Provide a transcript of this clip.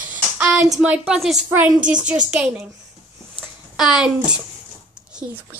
And my brother's friend is just gaming. And he's weak.